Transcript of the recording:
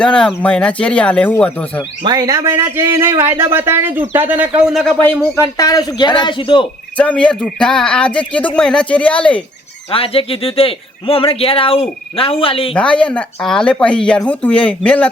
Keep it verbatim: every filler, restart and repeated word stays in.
જણ મહિના ચેરી આલે હું હતો સર. મહિના મહિના છે નહીં, વાયદા બતાવીને જુઠ્ઠા તને કહું, નકર પછી હું કંટાળ્યો છું, ઘેર આવ્યો સીધો. ચમ યાર જુઠ્ઠા? આજે જ કીધું કે મહિના ચેરી આલે. આજે કીધું તે હું હમણાં ઘેર આવું ના હું આલી. ના યાર, ના, આલે પછી યાર હું તું એ મેલ.